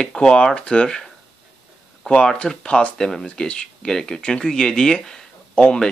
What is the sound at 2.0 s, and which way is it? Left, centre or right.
Speech, left.